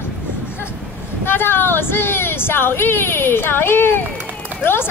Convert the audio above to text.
大家好，我是小玉。小玉。如果想。